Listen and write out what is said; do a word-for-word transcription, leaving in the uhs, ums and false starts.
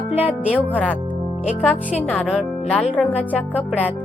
आपल्या देवघरात एकाक्षी नारळ लाल रंगाच्या कपड्यात.